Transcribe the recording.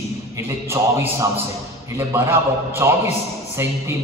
એટલે 24 આવશે, એટલે બરાબર 24 સેન્ટીમીટર.